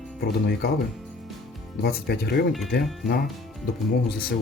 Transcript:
Проданої кави 25 гривень іде на допомогу ЗСУ.